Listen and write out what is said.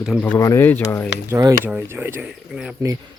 ভগবানের জয় জয় জয় জয় জয়। এখানে আপনি।